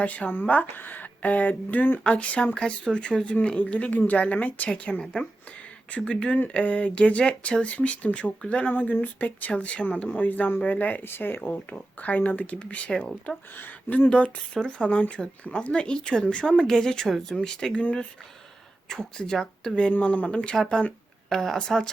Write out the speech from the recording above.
Çarşamba. Dün akşam kaç soru çözdüğümle ilgili güncelleme çekemedim. Çünkü dün gece çalışmıştım çok güzel ama gündüz pek çalışamadım. O yüzden böyle şey oldu. Kaynadı gibi bir şey oldu. Dün 400 soru falan çözdüm. Aslında iyi çözmüşüm ama gece çözdüm işte. Gündüz çok sıcaktı. Verim alamadım. Asal.